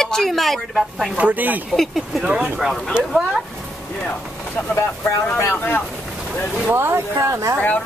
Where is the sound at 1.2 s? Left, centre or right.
Right.